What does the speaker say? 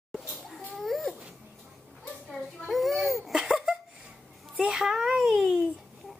Say hi.